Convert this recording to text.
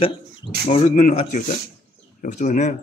موجود منه على التويوتا، شفتوه هنا.